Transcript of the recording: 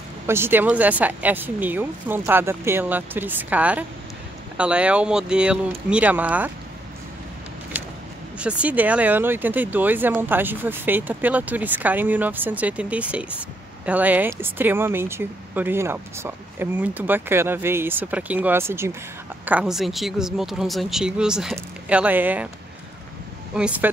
Hoje temos essa F1000 montada pela Turiscar. Ela é o modelo Miramar. O chassi dela é ano 82 e a montagem foi feita pela Turiscar em 1986. Ela é extremamente original, pessoal. É muito bacana ver isso para quem gosta de carros antigos, motorhomes antigos. Ela é um espetáculo.